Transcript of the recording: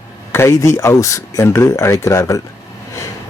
கைதி ஹவுஸ் என்று அழைக்கிறார்கள்.